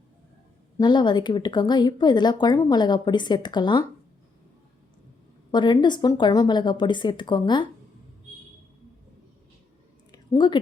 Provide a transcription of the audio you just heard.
நல்லா வதக்கி விட்டுக்கோங்க. இப்போ இதில் குழம்பு மிளகா பொடி சேர்த்துக்கலாம். ஒரு 2 ஸ்பூன் குழம்பு மிளகா பொடி சேர்த்துக்கோங்க. உங்ககிட்ட.